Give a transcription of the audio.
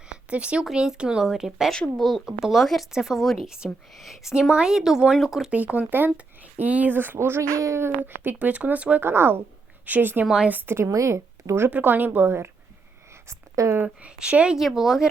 Це всі українські блогери. Перший блогер — це Фаворіксім. Знімає доволі крутий контент і заслужує підписку на свій канал. Ще знімає стріми. Дуже прикольний блогер. Ще є блогер.